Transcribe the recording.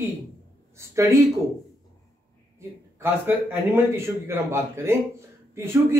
Study को, खासकर animal tissue की अगर हम बात करें, टिश्यू की।